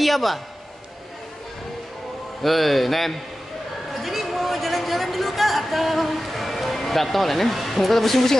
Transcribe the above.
Apa? Hei, Nem. Jadi mau jalan-jalan dulu kah atau? Tak tahu lah, Nem. Kamu kata pusing-pusing.